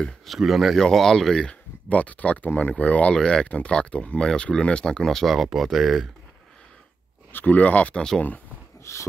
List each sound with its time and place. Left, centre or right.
0.3 s speech: centre
7.3 s speech: left
8.9 s wheeze: left